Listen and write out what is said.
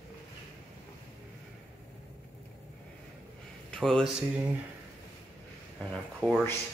Toilet seating, and of course,